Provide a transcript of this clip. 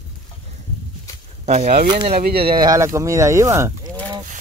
Allá viene la villa de dejar la comida ahí, va.